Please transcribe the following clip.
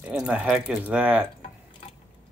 In the heck is that?